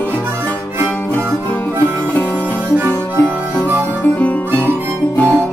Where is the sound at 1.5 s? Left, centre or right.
Left.